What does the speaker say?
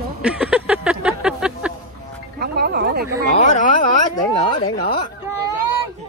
Không bảo hộ thì công an. Bỏ đó, bỏ, điện nữa, điện nữa.